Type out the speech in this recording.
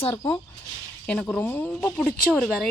இருக்கும். எனக்கு ரொம்ப பிடிச்ச ஒரு வெரைட்டி.